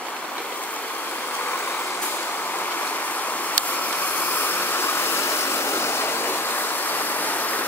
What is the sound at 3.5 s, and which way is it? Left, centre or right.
Vehicle, left.